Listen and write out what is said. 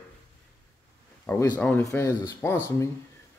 I wish OnlyFans would sponsor me.